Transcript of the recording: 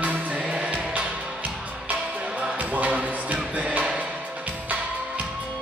Now I'm the one who's stupid.